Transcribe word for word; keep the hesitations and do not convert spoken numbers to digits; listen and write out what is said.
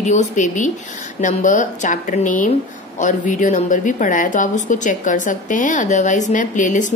Videos पे भी number, chapter name और वीडियो नंबर भी पड़ा है, तो आप उसको चेक कर सकते हैं। अदरवाइज मैं प्लेलिस्ट।